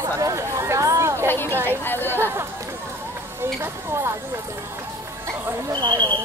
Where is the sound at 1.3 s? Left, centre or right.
Left.